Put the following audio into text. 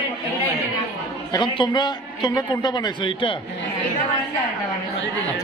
এখন তোমরা কোনটা বানাইছো? এইটা?